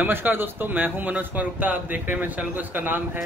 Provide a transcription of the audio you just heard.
नमस्कार दोस्तों, मैं हूं मनोज कुमार गुप्ता। आप देख रहे हैं मेरे चैनल को, इसका नाम है।